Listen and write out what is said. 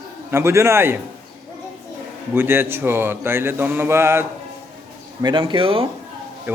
না বুঝো নাই? বুঝেছ, তাইলে ধন্যবাদ ম্যাডামকেও।